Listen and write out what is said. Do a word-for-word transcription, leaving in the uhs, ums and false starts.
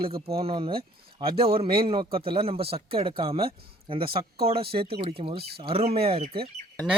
போகணுன்னு அதே ஒரு மெயின் நோக்கத்தில் நம்ம சக்கை எடுக்காமல் அந்த சக்கோட சேர்த்து குடிக்கும் போது அருமையாக இருக்குது.